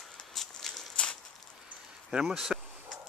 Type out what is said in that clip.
And I must say,